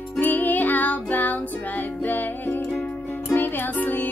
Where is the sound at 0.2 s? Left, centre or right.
Left.